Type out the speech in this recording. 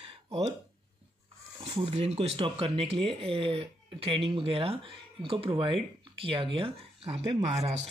और food grain को stock करने के लिए ट्रेनिंग वगैरह इनको प्रोवाइड किया गया। कहाँ पे? महाराष्ट्र।